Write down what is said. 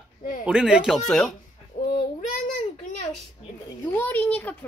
네. 올해는 이렇게 없어요? 올해는 그냥 6월이니까.